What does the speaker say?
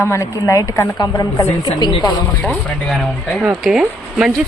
మనకి లైట్ కనకాంబరం కలర్ కి పింక్ అనమాట. డిఫరెంట్ గానే ఉంటాయి. ఓకే, మంచి.